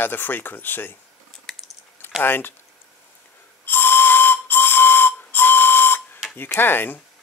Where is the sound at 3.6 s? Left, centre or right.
Left.